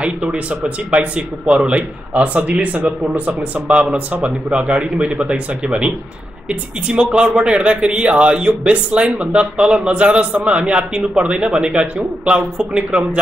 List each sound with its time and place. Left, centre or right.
0.0 s speech: centre